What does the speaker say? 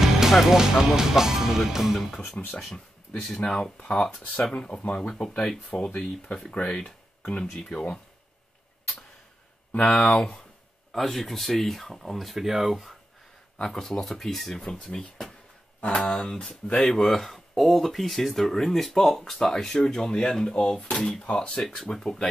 Hi everyone, and welcome back to another Gundam custom session. This is now part 7 of my WIP update for the Perfect Grade Gundam GP01. Now, as you can see on this video, I've got a lot of pieces in front of me, and they were all the pieces that were in this box that I showed you on the end of the part 6 WIP update.